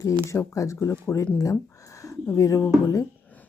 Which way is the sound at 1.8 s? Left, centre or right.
Left.